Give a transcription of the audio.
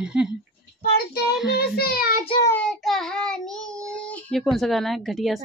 पढ़ते में से आज कहानी। ये कौन सा गाना है घटिया सा?